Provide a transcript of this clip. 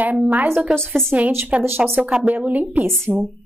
É mais do que o suficiente para deixar o seu cabelo limpíssimo.